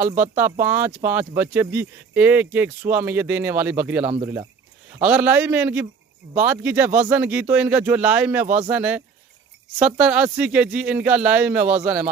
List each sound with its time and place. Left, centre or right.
0.5 s speech: centre
4.0 s a man's voice: right
5.0 s speech: centre